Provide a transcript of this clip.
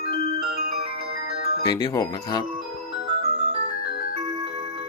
เพลงที่ 6 นะครับ